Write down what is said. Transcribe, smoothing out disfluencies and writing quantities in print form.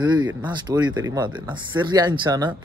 என்ன ஸ்டோரி தெரியுமா அது? நான் சரியா இருந்துச்சானா.